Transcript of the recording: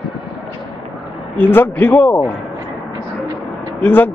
인상 피고, 인상.